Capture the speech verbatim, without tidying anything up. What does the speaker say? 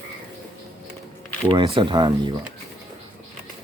ကိုယ်တိုင်ဆက်ထားမြေပေါ့။